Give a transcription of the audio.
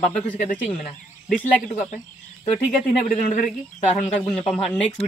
ᱵᱟᱯᱮ ᱠᱩᱥᱤ ᱠᱷᱟᱡ ᱫᱚ ᱪᱮᱫ ᱤᱧ ᱢᱮᱱᱟ, ᱰᱤᱥᱞᱟᱭᱤᱠ ᱦᱚᱴᱚ ᱠᱟᱜ ᱯᱮ᱾ ᱛᱚ ᱴᱷᱤᱠ ᱜᱮᱭᱟ, ᱛᱮᱦᱮᱧᱟᱜ ᱵᱷᱤᱰᱤᱭᱳ ᱫᱚ ᱱᱚᱰᱮ ᱫᱷᱟᱹᱨᱤᱡ ᱜᱮ᱾ ᱛᱚ ᱟᱨᱦᱚᱸ ᱱᱚᱝᱠᱟ ᱜᱮᱵᱚᱱ ᱧᱟᱯᱟᱢᱟ ᱦᱟᱸᱜ ᱱᱮᱠᱥᱴ᱾